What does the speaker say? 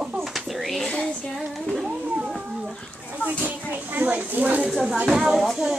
3. Like when it's about to go up.